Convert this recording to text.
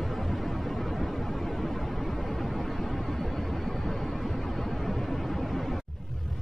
(no speech)